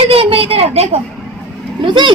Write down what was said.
मेरी तरफ देखो लूसी।